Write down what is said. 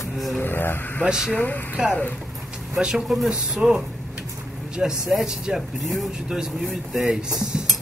É. Bastião, cara, Bastião começou no dia 7 de abril de 2010.